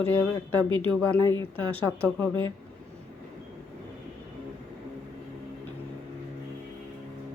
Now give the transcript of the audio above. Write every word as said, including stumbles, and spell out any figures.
একটা ভিডিও বানাই, তা সার্থক হবে।